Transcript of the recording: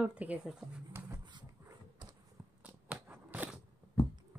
থেকে এসেছে।